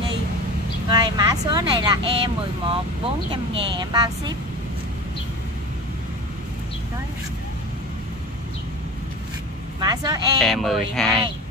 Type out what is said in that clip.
Rồi mã số này là E11 400.000 em bao ship. Mã số E12.